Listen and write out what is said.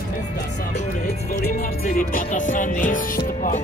Դասավորեց, որ իմ հարցերի պատասխանը ինձ չտվավ։